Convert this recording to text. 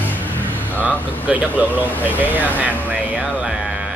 Đó, cực kỳ chất lượng luôn. Thì cái hàng này á là.